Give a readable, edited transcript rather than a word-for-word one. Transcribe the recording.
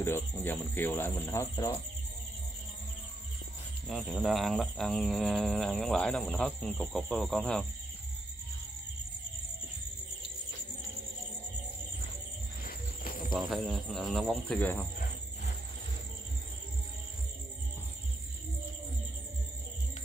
Được, bây giờ mình khiều lại mình hớt cái đó. Đó, thì nó đang ăn đó, ăn gắn lãi đó, mình hớt cục cục đó bà con thấy không? Bà con thấy nó bóng thấy ghê không?